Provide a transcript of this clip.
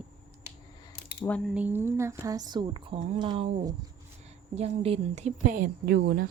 วันนี้นะคะสูตรของเรา ยังเด่นที่8อยู่นะคะ